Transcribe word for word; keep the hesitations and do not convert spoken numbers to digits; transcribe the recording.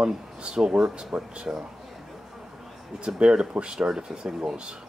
One still works, but uh, it's a bear to push start if the thing goes.